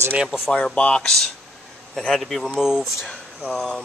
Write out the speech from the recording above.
An amplifier box that had to be removed.